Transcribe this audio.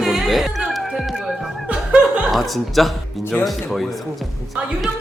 뭔데? 되는 거예요 다. 아 진짜? 민정 씨 거의 성장. 아, 유령.